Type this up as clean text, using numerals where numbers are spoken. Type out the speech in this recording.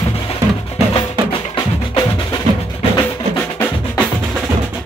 (no speech)